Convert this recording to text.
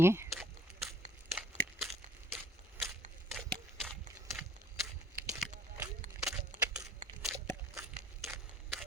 आहे.